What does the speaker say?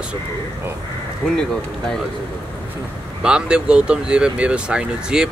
पुण्य गौतम दाइ। वामदेव गौतमजी र मेरो साइनो जे।